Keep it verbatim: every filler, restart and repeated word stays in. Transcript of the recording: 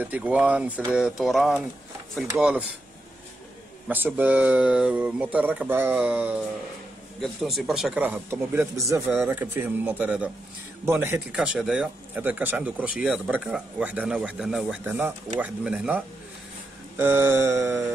التيغوان، في التوران، في الجولف. محسوب آه، موتور راكب قال تونسي برشا كراهب، طوموبيلات بزاف راكب فيهم الموتور هذا. Bon، نحيت ال cache هذايا، هذا ال cache عنده كروشيات بركة، واحدة هنا، واحدة هنا، واحدة هنا، وواحد من هنا. أه.